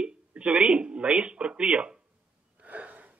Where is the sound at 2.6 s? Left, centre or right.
Right.